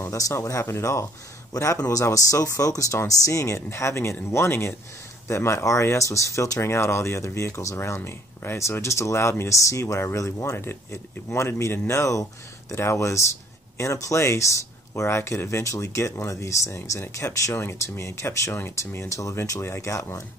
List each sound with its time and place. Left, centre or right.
0.0 s speech: left
1.5 s speech: left
8.5 s speech: left
9.6 s speech: left